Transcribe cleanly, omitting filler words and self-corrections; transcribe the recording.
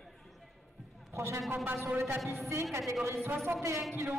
Prochain combat sur le tapis C, catégorie 61 kg.